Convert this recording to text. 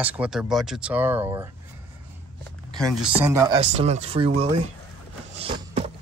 Ask what their budgets are or kind of just send out estimates free willy.